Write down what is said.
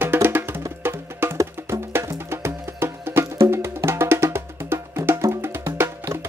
(no speech)